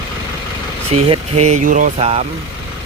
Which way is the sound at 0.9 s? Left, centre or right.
Right.